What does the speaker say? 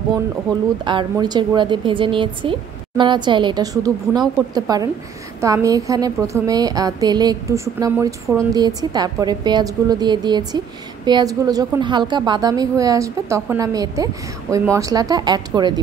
লবণ, হলুদ আর মরিচের গুঁড়া দিয়ে ভেজে নিয়েছি। আপনারা চাইলে এটা শুধু ভুনাও করতে পারেন। তো আমি এখানে প্রথমে তেলে একটু শুকনা মরিচ ফোড়ন দিয়েছি, তারপরে পেঁয়াজগুলো দিয়ে দিয়েছি। পেঁয়াজগুলো যখন হালকা বাদামি হয়ে আসবে তখন আমি এতে ওই মশলাটা অ্যাড করে দিব।